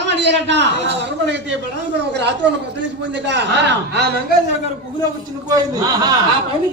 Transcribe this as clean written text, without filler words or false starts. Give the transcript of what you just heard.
అడిగారట. వరమడిగితే పడాలి ఒక రాత్రి ఉన్న బద్దలిసిపోయిందట. ఆ మంగాదేవి గారు పువ్వులో చిన్నిపోయింది. ఆ పైన.